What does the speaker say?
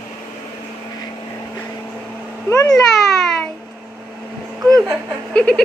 Moonlight.